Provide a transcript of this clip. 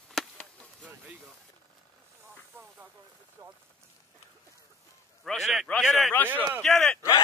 There you go. Rush him, rush him, rush him. Get it!